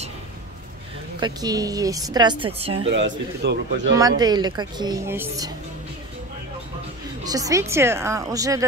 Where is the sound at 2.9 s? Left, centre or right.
Right.